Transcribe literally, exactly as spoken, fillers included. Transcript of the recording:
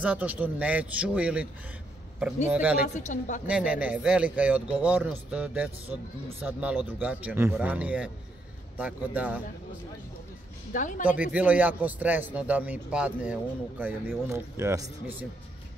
Zato što neću ili Niste velika. klasičan baka Ne, ne, ne, velika je odgovornost, deca su sad malo drugačije nego ranije, tako da Da li ima to bi bilo jako stresno da mi padne unuka ili unuk. Jeste. Mislim,